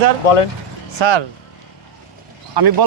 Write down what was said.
Sir. বলেন। Sir, আমি।